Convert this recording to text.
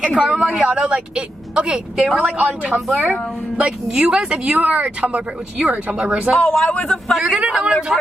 And Caramel Macchiato, like, it, okay, they were like on Tumblr. Like, you guys, if you are a Tumblr person, which you are a Tumblr person. Oh, I was a fucking You're gonna know what I'm talking